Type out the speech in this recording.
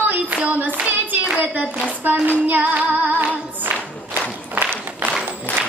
И все на свете в этот раз поменять.